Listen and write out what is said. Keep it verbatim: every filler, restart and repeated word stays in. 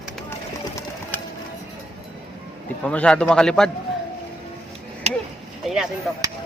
Di pa masyado makalipad. Ayun natin to.